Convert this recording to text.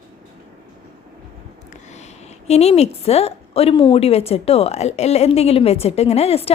ഇനി മിക്സ് ഒരു മൂടി വെച്ചിട്ടോ എന്തെങ്കിലും വെച്ചിട്ട് ഇങ്ങനെ ജസ്റ്റ്